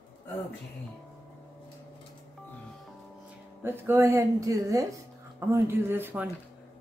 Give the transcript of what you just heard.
Okay. Let's go ahead and do this. I'm going to do this one.